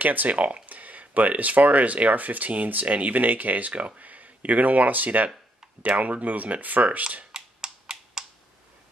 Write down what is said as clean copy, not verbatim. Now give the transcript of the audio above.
Can't say all, but as far as AR-15s and even AKs go, you're going to want to see that downward movement first.